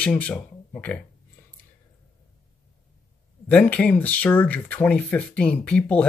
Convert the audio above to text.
Seems so. Okay. Then came the surge of 2015. People